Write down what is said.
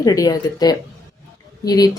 ರೆಡಿಯಾಗುತ್ತೆ. ಈ ರೀತಿ.